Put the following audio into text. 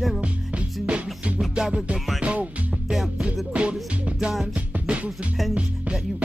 Each and every single dollar that you owe, down to the quarters, dimes, nickels, and pennies that you.